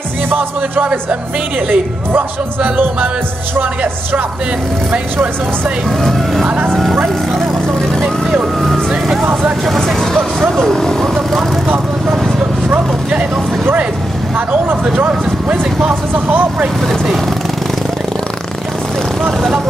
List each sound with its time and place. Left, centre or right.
0.6 s speech: right
2.6 s speech: right
5.9 s speech: centre
9.7 s speech: centre
12.6 s speech: right
14.3 s speech: right
16.1 s speech: right